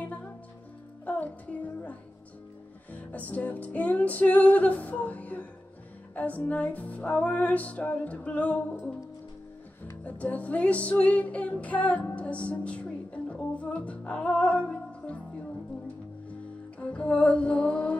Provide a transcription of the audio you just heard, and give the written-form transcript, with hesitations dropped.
Not appear right. I stepped into the foyer as night flowers started to bloom. A deathly sweet incandescent tree and overpowering perfume. I got lost.